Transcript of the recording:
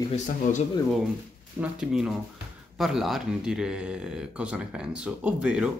Di questa cosa volevo un attimino parlarne, dire cosa ne penso, ovvero.